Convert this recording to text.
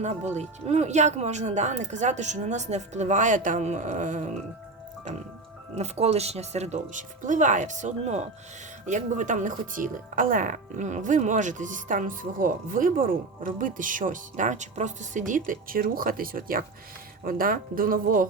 Болить. Ну, як можна, да, не казати, що на нас не впливає там навколишнє середовище? Впливає все одно, як би ви там не хотіли. Але ви можете зі стану свого вибору робити щось, да, чи просто сидіти, чи рухатись, от як от, да, до нового.